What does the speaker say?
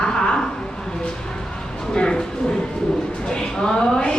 คะ โอ้ย